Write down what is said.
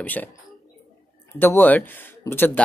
বিষয়। The word বলছে।